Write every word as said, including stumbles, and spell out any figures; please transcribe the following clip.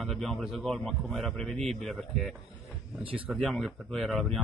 Quando abbiamo preso gol, ma come era prevedibile, perché non ci scordiamo che per noi era la prima.